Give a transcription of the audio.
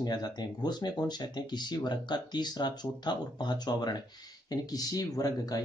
में आ जाते हैं। घोष में कौन से आते हैं? किसी वर्ग का तीसरा, चौथा और पांचवा वर्ण, यानी किसी वर्ग का।